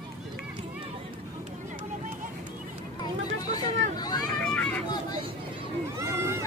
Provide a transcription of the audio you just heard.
15-0 ah.